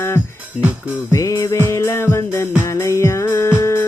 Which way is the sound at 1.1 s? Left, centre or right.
Left.